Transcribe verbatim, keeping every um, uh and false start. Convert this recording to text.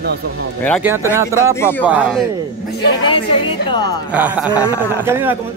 Mira quién tenés atrás, papá. Mira.